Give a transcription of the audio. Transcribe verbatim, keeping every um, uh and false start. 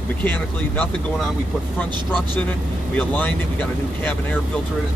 Mechanically, nothing going on. We put front struts in it. We aligned it. We got a new cabin air filter in it.